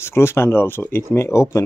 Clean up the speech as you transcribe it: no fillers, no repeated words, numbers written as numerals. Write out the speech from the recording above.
Screw spanner also, it may open.